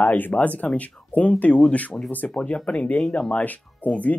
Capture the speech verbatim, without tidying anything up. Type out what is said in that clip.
Basicamente conteúdos onde você pode aprender ainda mais com vídeos.